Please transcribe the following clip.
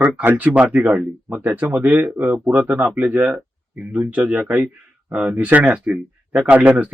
खालची माती काढली. मग त्याच्यामध्ये पुरातन आपले ज्या हिंदूंच्या ज्या काही निशाण्या असतील त्या काढल्या नसतील.